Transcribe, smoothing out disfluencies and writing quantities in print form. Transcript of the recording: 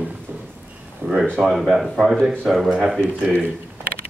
We're very excited about the project, so we're happy to.